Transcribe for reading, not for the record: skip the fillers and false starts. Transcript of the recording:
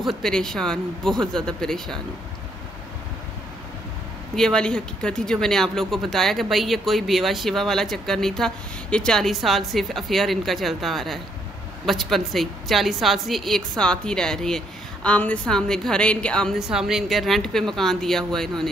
बहुत परेशान हूँ, बहुत ज़्यादा परेशान हूँ। ये वाली हकीकत थी जो मैंने आप लोगों को बताया कि भाई ये कोई बेवा शिवा वाला चक्कर नहीं था, ये 40 साल से अफेयर इनका चलता आ रहा है, बचपन से ही 40 साल से ये एक साथ ही रह रही है। आमने सामने घर है इनके, आमने सामने इनके रेंट पे मकान दिया हुआ है इन्होंने।